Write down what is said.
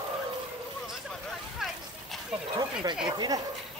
What are you talking about here, Peter?